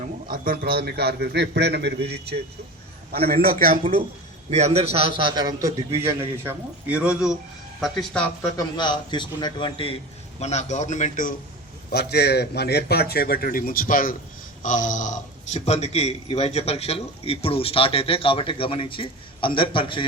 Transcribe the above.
Urban ప్రాథమిక ఆరోగ్య ఎప్పుడైనా మీరు విజిట్ చేయొచ్చు. మనం ఎన్నో క్యాంపులు మీ అందరి సహకారంతో దిగ్విజయంగా చేశాము. ఈరోజు ప్రతిష్టాత్మకంగా తీసుకున్నటువంటి మన గవర్నమెంట్ వారిచే మన ఏర్పాటు చేయబడినటువంటి మున్సిపల్ సిబ్బందికి ఈ వైద్య పరీక్షలు ఇప్పుడు స్టార్ట్ అవుతాయి. కాబట్టి గమనించి అందరు పరీక్ష.